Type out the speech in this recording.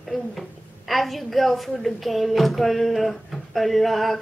As you go through the game, you're going to unlock.